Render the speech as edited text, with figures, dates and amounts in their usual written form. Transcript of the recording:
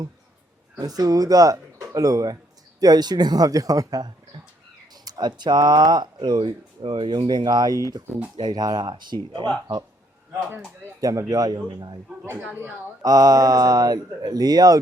မဆူကအဲ့လိုပဲပျော်ရှုနေမှာပြောတာအခြားဟိုရုံတင်ကားကြီးတစ်ခုရိုက်ထားတာရှိတယ်ဟုတ်ပြန်မပြောရရုံတင်ကားကြီး အဲ့ကားလေးရော အာလေးယောက်။